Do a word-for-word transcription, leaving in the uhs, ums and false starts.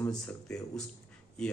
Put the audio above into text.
समझ सकते हैं। उस ये।